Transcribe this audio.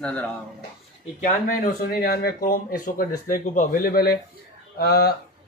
नज़र आ रहा होगा। 91 999 क्रोम इस वक्त डिस्प्ले के ऊपर अवेलेबल है।